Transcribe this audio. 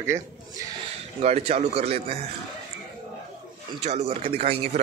के गाड़ी चालू कर लेते हैं, चालू करके दिखाएंगे फिर।